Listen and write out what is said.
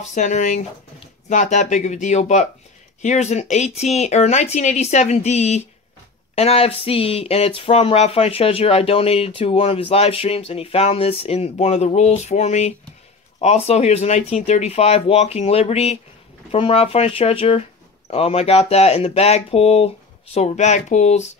Centering. It's not that big of a deal, but here's an 1987D NIFC, and it's from Rob Finds Treasure. I donated to one of his live streams, and he found this in one of the rules for me. Also, here's a 1935 Walking Liberty from Rob Finds Treasure. I got that in the bag pull, silver bag pulls.